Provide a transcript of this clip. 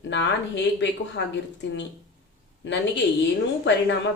ನಾನು ಹೇಗೆ ಬೇಕೋ ಹಾಗಿರ್ತೀನಿ, ನನಗೆ ಏನೂ ಪರಿಣಾಮ.